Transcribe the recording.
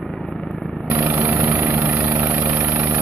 (no speech)